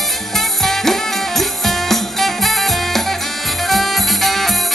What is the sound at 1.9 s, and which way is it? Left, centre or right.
Music, centre.